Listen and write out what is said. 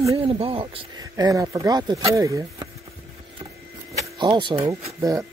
New in the box. And I forgot to tell you also that